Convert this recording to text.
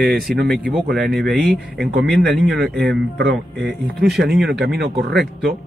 Si no me equivoco, la NVI encomienda al niño, instruye al niño en el camino correcto.